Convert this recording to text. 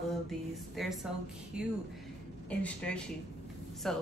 Love these. They're so cute and stretchy. So